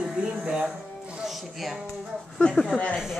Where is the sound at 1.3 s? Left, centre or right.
Centre.